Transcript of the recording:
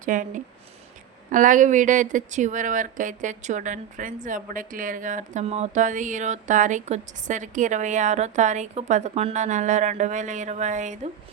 చేయండి. అలాగే వీడియో అయితే చివరి వరకు అయితే చూడండి ఫ్రెండ్స్, అప్పుడే క్లియర్గా అర్థమవుతుంది. ఈరోజు తారీఖు వచ్చేసరికి 26వ తారీఖు 11వ నెల 2025.